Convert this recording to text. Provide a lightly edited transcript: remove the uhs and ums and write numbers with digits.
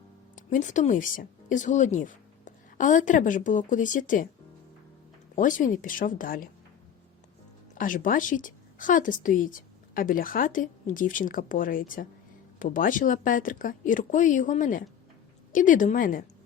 Він втомився і зголоднів, але треба ж було кудись іти. Ось він і пішов далі. Аж бачить, хата стоїть, а біля хати дівчинка порається. Побачила Петрика і рукою його мене. Іди до мене.